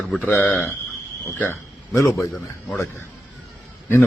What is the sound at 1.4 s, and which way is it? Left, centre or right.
Cricket, left.